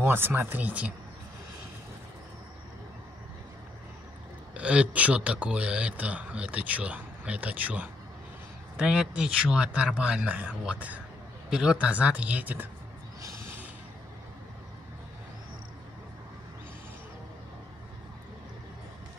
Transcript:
Вот, смотрите. Это что такое? Это что? Это что? Да это ничего, нормально. Вот. Вперед, назад едет.